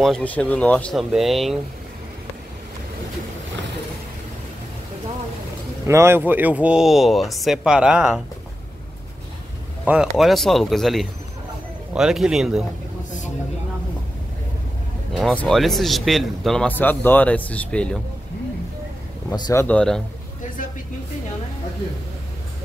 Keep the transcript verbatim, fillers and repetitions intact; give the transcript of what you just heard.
Umas buchinhas do norte também. Não, eu vou, eu vou separar. Olha, olha só, Lucas, ali. Olha que lindo. Nossa, olha esse espelho. Dona Marcel adora esse espelho. Dona Marcel adora. Aqui.